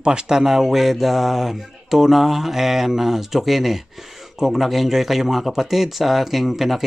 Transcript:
Pasta na with tuna and zucchini. Kung nag-enjoy kayo, mga kapatid, sa aking pinakita.